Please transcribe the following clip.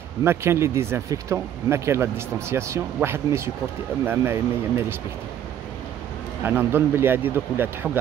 ما كان les désinfectants، ما كان la distanciation، واحد ما يسيبورتي، ما respecter. أنا نظن بلي هذه دوك ولات حقره.